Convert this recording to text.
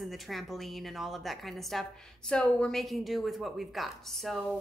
And the trampoline and all of that kind of stuff. So we're making do with what we've got. So.